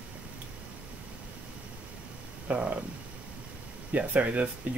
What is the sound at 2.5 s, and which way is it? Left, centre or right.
Speech, right.